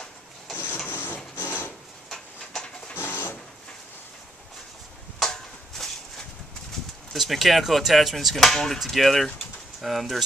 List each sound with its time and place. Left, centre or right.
0.8 s printer: left
2.0 s a sound: centre
2.9 s printer: left
5.2 s a sound: centre
7.1 s speech: centre
8.4 s speech: centre